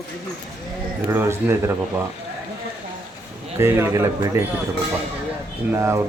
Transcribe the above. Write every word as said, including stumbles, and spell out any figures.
ಎರಡು ವರ್ಷದಿಂದ ಇದ್ದಾರೆ ಪಾಪ. ಕೈಗಳಿಗೆಲ್ಲ ಬೇಡಿ ಹಾಕಿದ್ರು ಪಾಪ. ಇನ್ನು ಅವ್ರ.